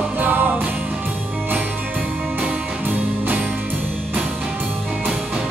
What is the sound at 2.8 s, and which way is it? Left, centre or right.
Music, right.